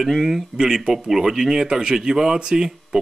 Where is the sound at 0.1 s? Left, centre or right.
Centre.